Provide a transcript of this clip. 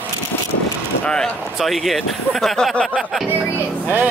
All right, that's all you get. There he is. Hey.